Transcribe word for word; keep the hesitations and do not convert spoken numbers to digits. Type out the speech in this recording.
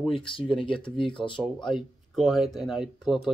Weeks you're gonna get the vehicle. So I go ahead and I play.